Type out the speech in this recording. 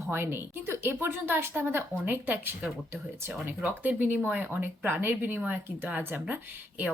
ভয় নেই। কিন্তু এ পর্যন্ত আসতে আমাদের অনেক ত্যাগ স্বীকার করতে হয়েছে, অনেক রক্তের বিনিময়ে, অনেক প্রাণের বিনিময়ে কিন্তু আজ আমরা এই।